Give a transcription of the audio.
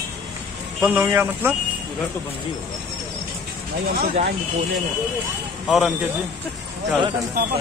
बंद हो गया मतलब? उधर तो बंद ही होगा। नहीं, हम तो जाएंगे बोले में। और अंकित जी क्या हाल चाल है?